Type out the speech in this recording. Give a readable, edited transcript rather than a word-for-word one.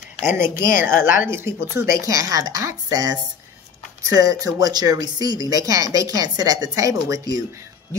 And again, a lot of these people too, they can't have access to what you're receiving. They can't sit at the table with you.